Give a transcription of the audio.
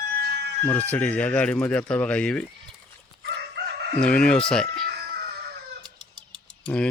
Mercedes या गाडीमध्ये आता बघा, ही नवीन व्यवसाय, नवीन.